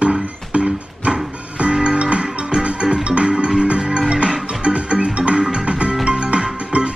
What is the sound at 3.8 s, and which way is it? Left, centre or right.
Music, right.